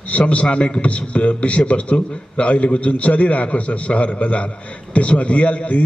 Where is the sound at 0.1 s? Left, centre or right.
Left.